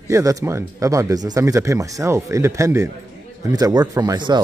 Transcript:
Yeah, that's mine. That's my business. That means I pay myself, independent. That means I work for myself.